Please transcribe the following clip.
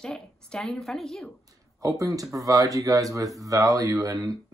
Today, standing in front of you. Hoping to provide you guys with value and